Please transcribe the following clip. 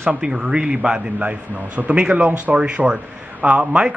Something really bad in life, no? So to make a long story short, my